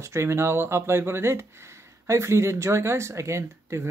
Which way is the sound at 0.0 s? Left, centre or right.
Right.